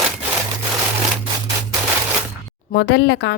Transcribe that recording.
முதல்ல.